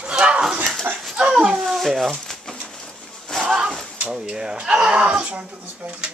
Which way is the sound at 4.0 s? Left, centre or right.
Centre.